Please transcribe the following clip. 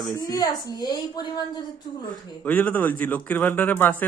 Seriously এই পরিমাণ যদি চুল ওঠে। ওই জন্য তো বলছি লক্ষ্মীর ভান্ডারে মাসে।